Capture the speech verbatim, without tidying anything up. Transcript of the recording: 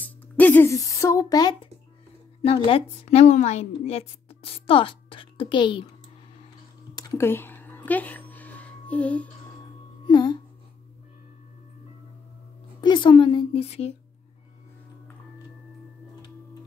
This is so bad. Now let's, never mind. Let's start the game. Okay. Okay. Uh, no. Please someone is here.